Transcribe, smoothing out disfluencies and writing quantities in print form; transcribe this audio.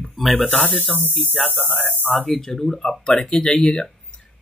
मैं बता देता हूं कि क्या कहा है, आगे जरूर आप पढ़ के जाइएगा।